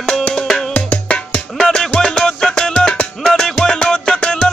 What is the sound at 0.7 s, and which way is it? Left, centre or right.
Music, left.